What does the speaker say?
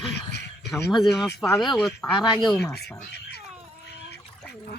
ঠাম্মা যে মাছ পাবে ও তার আগেও মাছ পাবে।